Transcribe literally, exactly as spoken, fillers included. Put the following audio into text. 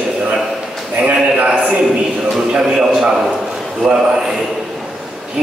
ကျွန်တော်နိုင်ငံတကာအဆင့်မီကျွန်တော်တို့ဖြန့်ဖြူးရောင်းချဖို့လိုအပ်ပါတယ်။